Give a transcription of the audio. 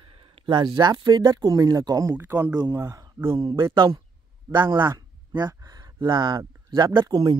Là giáp với đất của mình là có một cái con đường bê tông đang làm nhá, là giáp đất của mình.